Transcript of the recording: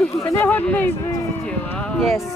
Ten je hodnej. Yes.